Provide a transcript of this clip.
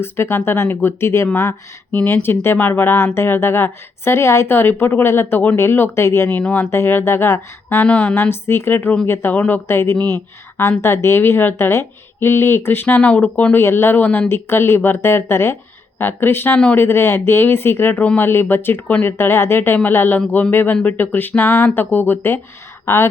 ತೆಗಿಸ್ಬೇಕಂತ ನನಗೆ ಗೊತ್ತಿದೆ ಅಮ್ಮ, ನೀನೇನು ಚಿಂತೆ ಮಾಡಬೇಡ ಅಂತ ಹೇಳಿದಾಗ, ಸರಿ ಆಯಿತು, ಆ ರಿಪೋರ್ಟ್ಗಳೆಲ್ಲ ತೊಗೊಂಡು ಎಲ್ಲಿ ಹೋಗ್ತಾ ಇದೀಯ ನೀನು ಅಂತ ಹೇಳಿದಾಗ, ನಾನು ನನ್ನ ಸೀಕ್ರೆಟ್ ರೂಮ್ಗೆ ತೊಗೊಂಡು ಹೋಗ್ತಾ ಇದ್ದೀನಿ ಅಂತ ದೇವಿ ಹೇಳ್ತಾಳೆ. ಇಲ್ಲಿ ಕೃಷ್ಣನ ಹುಡ್ಕೊಂಡು ಎಲ್ಲರೂ ಒಂದೊಂದು ದಿಕ್ಕಲ್ಲಿ ಬರ್ತಾ ಇರ್ತಾರೆ. ಕೃಷ್ಣ ನೋಡಿದರೆ ದೇವಿ ಸೀಕ್ರೆಟ್ ರೂಮಲ್ಲಿ ಬಚ್ಚಿಟ್ಕೊಂಡಿರ್ತಾಳೆ. ಅದೇ ಟೈಮಲ್ಲಿ ಅಲ್ಲೊಂದು ಗೊಂಬೆ ಬಂದುಬಿಟ್ಟು ಕೃಷ್ಣ ಅಂತ ಕೂಗುತ್ತೆ. ಆ.